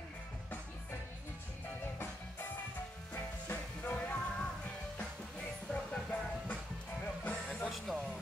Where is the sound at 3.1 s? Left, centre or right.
Left.